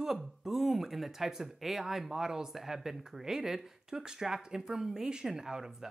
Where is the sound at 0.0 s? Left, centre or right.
Centre.